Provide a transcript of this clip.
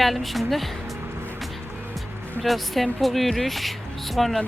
Geldim şimdi. Biraz tempolu yürüyüş. Sonra